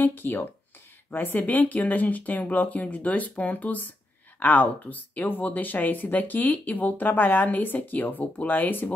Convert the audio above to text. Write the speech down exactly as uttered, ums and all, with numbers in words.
Aqui, ó. Vai ser bem aqui onde a gente tem o bloquinho de dois pontos altos. Eu vou deixar esse daqui e vou trabalhar nesse aqui, ó. Vou pular esse, vou